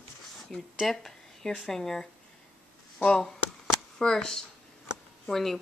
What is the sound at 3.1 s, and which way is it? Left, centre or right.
Speech, centre.